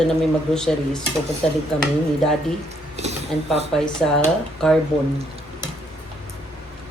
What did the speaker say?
Namin mag-groceries, pupunta din kami ni Daddy and Papay sa Carbon.